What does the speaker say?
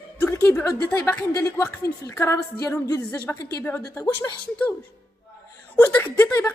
دوك اللي كيبيعوا ال détail باقيين قال لك واقفين في الكرارس ديالهم ديال الزاج، باقيين كيبيعوا ال détail. واش ما حشمتوش؟ واش داك ال détail؟